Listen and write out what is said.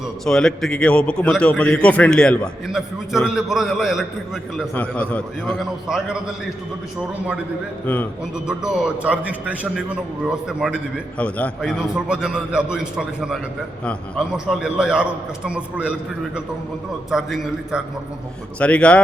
So ಎಲೆಕ್ಟ್ರಿಕ್ಗೆ ಹೋಗ್ಬೇಕು ಮತ್ತು eco friendly ಅಲ್ವಾ? ಇನ್ನು ಫ್ಯೂಚರ್ ಅಲ್ಲಿ ಬರೋದೆಲ್ಲ electric vehicle sir. ಇವಾಗ ನಾವು ಸಾಗರದಲ್ಲಿ ಇಷ್ಟು ದೊಡ್ಡ ಶೋರೂಮ್ ಮಾಡಿದೀವಿ. ಒಂದು ದೊಡ್ಡ ಚಾರ್ಜಿಂಗ್ ಸ್ಟೇಷನ್ನಿಗೂ ನಾವು ವ್ಯವಸ್ಥೆ ಮಾಡಿದೀವಿ. ಹೌದಾ? ಇನ್ನೊಂದು ಸ್ವಲ್ಪ ದಿನದಲ್ಲಿ ಅದು ಇನ್ಸ್ಟಾಲೇಷನ್ ಆಗುತ್ತೆ. ಹಾಂ ಹಾಂ ಆಲ್ಮೋಸ್ಟ್ ಆಲ್ ಎಲ್ಲ ಯಾರು ಕಸ್ಟಮರ್ಸ್ಗಳು ಎಲೆಕ್ಟ್ರಿಕ್ ವೆಹಿಕಲ್ ತಗೊಂಡು ಬಂದ್ರು ಚಾರ್ಜಿಂಗ್ ಅಲ್ಲಿ ಚಾರ್ಜ್ ಮಾಡ್ಕೊಂಡು ಹೋಗ್ಬೋದು. ಸರ್, ಈಗ.